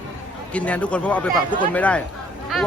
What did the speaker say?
กินแทนทุกคนเพราะว่าเอาไปฝากทุกคนไม่ได้